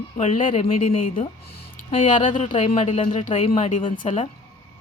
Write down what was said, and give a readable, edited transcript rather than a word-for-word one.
ಒಳ್ಳೆ ರೆಮಿಡಿನೇ ಇದು. ಯಾರಾದರೂ ಟ್ರೈ ಮಾಡಿಲ್ಲ ಅಂದರೆ ಟ್ರೈ ಮಾಡಿ ಒಂದು ಸಲ.